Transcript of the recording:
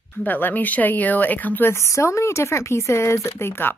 But let me show you. It comes with so many different pieces. They've got